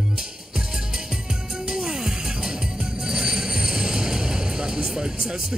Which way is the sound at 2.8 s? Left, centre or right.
Centre.